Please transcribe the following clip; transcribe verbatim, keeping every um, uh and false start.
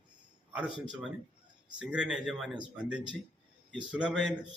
ఆలోచించమని సింగరేణి యాజమాన్యం స్పందించి ఈ సులభమైన.